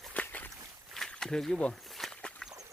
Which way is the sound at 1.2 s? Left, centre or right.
Centre.